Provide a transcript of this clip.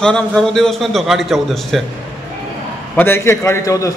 સારામાં સારો દિવસ હોય ને તો કાળી ચૌદસ છે. બધા કે કાળી ચૌદસ.